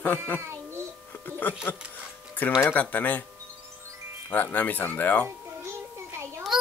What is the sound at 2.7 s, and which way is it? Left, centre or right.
Speech, left.